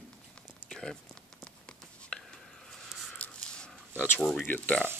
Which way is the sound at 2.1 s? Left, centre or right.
Left.